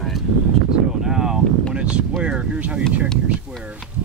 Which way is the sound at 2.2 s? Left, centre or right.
Right.